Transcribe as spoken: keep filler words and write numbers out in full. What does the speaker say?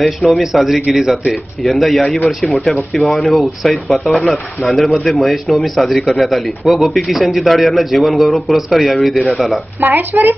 महेश नवमी साजरी केली जाते. यंदा याही वर्षी मोठ्या भक्तिभावाने व उत्साहित वातावरणात नांदेडमध्ये महेश नवमी साजरी करण्यात आली व गोपी किशनजी दाड यांना जीवन गौरव पुरस्कार यावेळी देण्यात आला. माहेश्वरी.